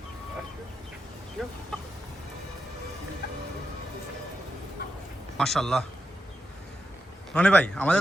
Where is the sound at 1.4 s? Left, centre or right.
Centre.